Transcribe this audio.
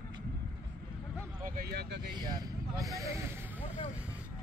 गई यार।